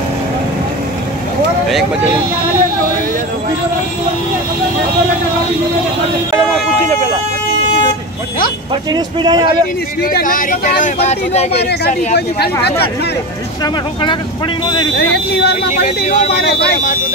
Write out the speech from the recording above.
એક બાજુ. પૂછી લે પેલા. 25ની સ્પીડ અહીંયા હાલે. રિક્ષામાં 100 કલાક પડી નો જાય. એટલી વારમાં પલટી નો મારે ભાઈ.